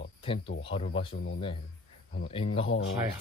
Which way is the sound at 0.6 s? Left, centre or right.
Centre.